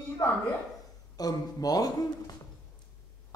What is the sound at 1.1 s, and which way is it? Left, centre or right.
A man's voice, left.